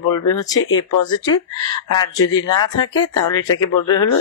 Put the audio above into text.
বলবে হচ্ছে এ পজিটিভ, আর যদি না থাকে তাহলে এটাকে বলবে হলো।